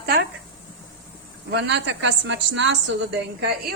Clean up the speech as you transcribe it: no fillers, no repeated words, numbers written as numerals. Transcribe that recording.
Так, вона така смачна, солоденька. І